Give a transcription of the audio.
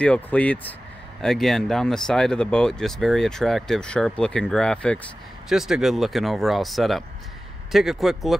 Steel cleats. Again, down the side of the boat, just very attractive, sharp looking graphics. Just a good looking overall setup. Take a quick look.